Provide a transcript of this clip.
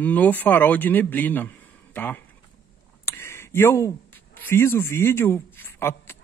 No farol de neblina, tá? E eu fiz o vídeo.